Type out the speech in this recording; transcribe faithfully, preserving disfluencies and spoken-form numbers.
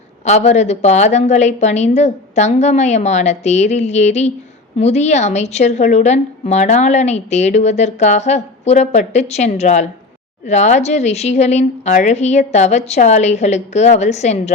அவரது பாதங்களைப் பணிந்து தங்கமயமான தேரில் ஏறி முதிய அமைச்சர்களுடன் மணாளனைத் தேடுவதற்காகப் புறப்பட்டுச் சென்றாள். ராஜ ரிஷிகளின் அழகிய தவச்சாலைகளுக்கு அவள் சென்றாள்.